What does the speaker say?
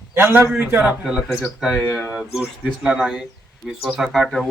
यांना बी विचारा. आपल्याला त्याच्यात काय दोष दिसला नाही. मी स्वतः काट्या.